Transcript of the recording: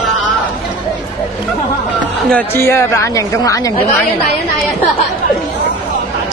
弱智啊！懶型仲懶型仲懶型。嚟。